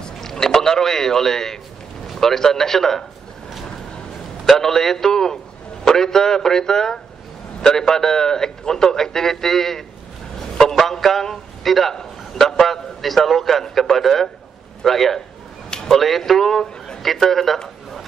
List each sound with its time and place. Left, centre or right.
0.2 s a man's voice: centre
4.5 s a man's voice: centre